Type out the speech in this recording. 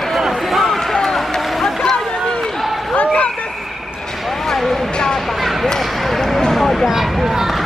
Encore, Yanni! Encore!